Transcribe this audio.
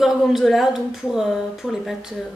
Gorgonzola, donc pour les pâtes.